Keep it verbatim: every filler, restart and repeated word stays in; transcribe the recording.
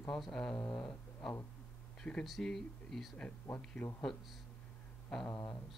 Because uh, our frequency is at one kilohertz. Uh,